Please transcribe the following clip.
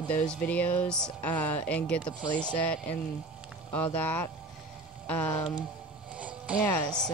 Those videos and get the playset and all that. Yeah, so.